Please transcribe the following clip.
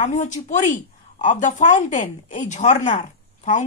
আমি হচ্ছি পরি, of the fountain, এই ঝর্ণার।